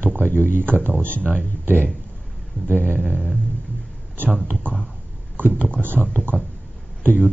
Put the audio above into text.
とかいう言い方をしないで、ちゃんとかくんとかさんとかっていう。